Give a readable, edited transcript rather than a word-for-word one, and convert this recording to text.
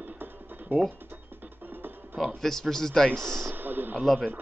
Oh. Oh, fist versus dice. I love it.